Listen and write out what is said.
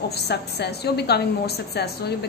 of success. You're becoming more successful. You're